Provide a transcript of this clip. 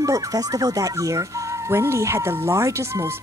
Boat Festival that year, Wenli had the largest, most